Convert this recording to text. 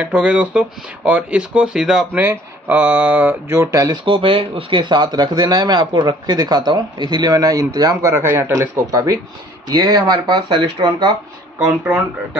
हो गए दोस्तों, और इसको सीधा अपने जो टेलीस्कोप है उसके साथ रख देना है। मैं आपको रख के दिखाता हूँ, इसीलिए मैंने इंतजाम कर रखा है यहाँ टेलीस्कोप का भी। ये है हमारे पास सेलेस्ट्रॉन का काउंट्रॉन।